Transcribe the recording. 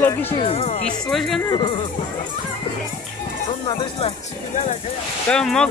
Kisla xana.